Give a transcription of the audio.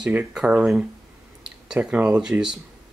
So you get Carling Technologies.